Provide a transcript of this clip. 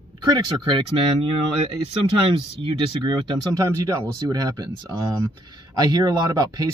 Critics are critics, man. You know, sometimes you disagree with them, sometimes you don't. We'll see what happens. I hear a lot about pace.